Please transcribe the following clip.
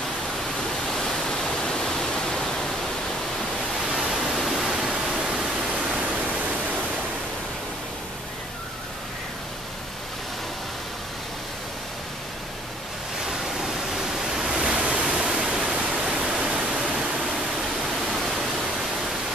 (no speech)